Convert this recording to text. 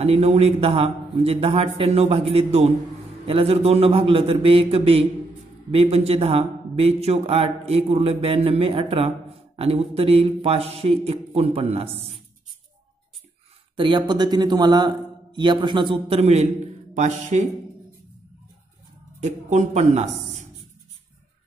आणि 9 1 10 म्हणजे 10 98 भागिले 2. याला जर 2 न भागलं तर बे एक बे, बे पंचे 10, बे चौक 8, 1 उरलं 92 18 आणि उत्तर येईल 549. तर या पद्धतीने तुम्हाला या प्रश्नाचं उत्तर मिळेल 549.